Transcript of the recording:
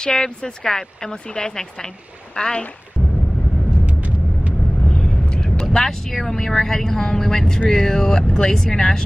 Share and subscribe, and we'll see you guys next time. Bye. Last year when we were heading home, we went through Glacier National.